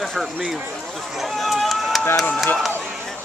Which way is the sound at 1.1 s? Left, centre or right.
Centre.